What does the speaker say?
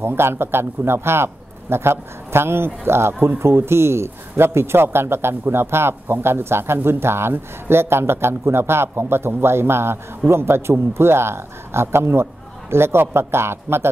ของการประกันคุณภาพนะครับ ทั้งคุณครูที่รับผิดชอบการประกันคุณภาพของการศึกษาขั้นพื้นฐาน และการประกันคุณภาพของปฐมวัยมาร่วมประชุมเพื่อ กำหนดและก็ประกาศมาตร